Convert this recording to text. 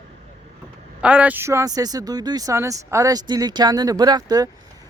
Araç şu an sesi duyduysanız araç dili kendini bıraktı.